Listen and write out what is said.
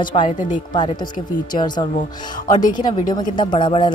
पा रहे थे, देख पा रहे थे उसके फीचर्स और वो। और देखिए ना वीडियो में कितना बड़ा बड़ा।